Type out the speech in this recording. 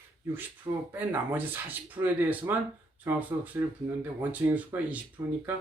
60% 뺀 나머지 40%에 대해서만 종합소득세를 붙는데 원천징수가 20%니까.